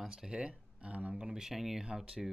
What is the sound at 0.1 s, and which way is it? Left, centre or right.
Speech, right.